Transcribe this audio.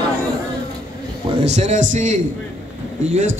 Puede ser así. Y yo estoy.